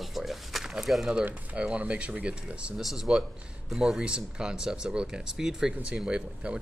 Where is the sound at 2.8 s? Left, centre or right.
Centre.